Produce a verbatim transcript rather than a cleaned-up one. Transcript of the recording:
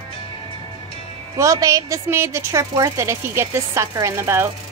Well, babe, this made the trip worth it if you get this sucker in the boat.